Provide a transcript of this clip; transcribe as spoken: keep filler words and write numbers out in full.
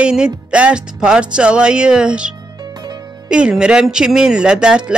Ürəyini dərd parçalayır. Bilmirəm kiminlə dərdləşim.